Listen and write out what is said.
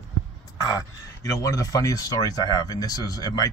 You know, one of the funniest stories I have, and this is, it might